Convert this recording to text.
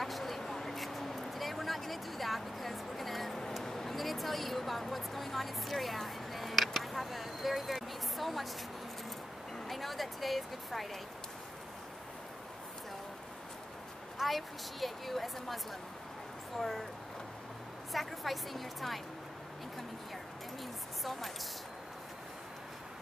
Actually marched. Today we're not going to do that because I'm going to tell you about what's going on in Syria, and then I have a very, very, means so much to me. I know that today is Good Friday. So I appreciate you as a Muslim for sacrificing your time and coming here. It means so much.